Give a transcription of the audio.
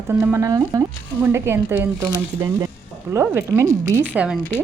మనల్ని. గుండెకి ఎంతో ఎంతో మంచిదండి. పప్పులో విటమిన్ B17.